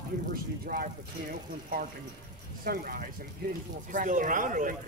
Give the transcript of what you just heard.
University Drive between Oakland Park and Sunrise, and his little He's still around or what?